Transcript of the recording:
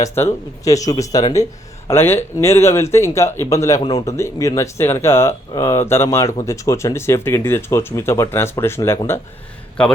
చేస్తారు, చేసి చూపిస్తారండి. అలాగే నేరుగా వెళ్తే ఇంకా ఇబ్బంది లేకుండా ఉంటుంది. మీరు నచ్చితే కనుక ధర మాట్లాడుకుని తెచ్చుకోవచ్చు అండి. సేఫ్టీగా ఇంటికి తెచ్చుకోవచ్చు, మీతో పాటు ట్రాన్స్పోర్టేషన్ లేకుండా. కాబట్టి.